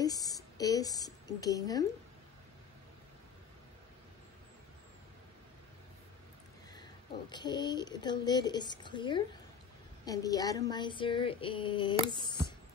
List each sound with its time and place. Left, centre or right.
0.0 s a sound: centre
6.7 s speech: centre
10.0 s female singing: centre